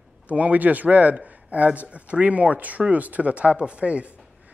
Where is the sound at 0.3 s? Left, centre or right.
Right.